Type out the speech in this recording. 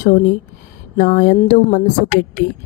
నా యందు మనసు పెట్టి.